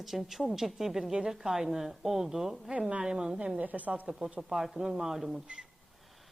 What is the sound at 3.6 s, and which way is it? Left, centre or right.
Speech, right.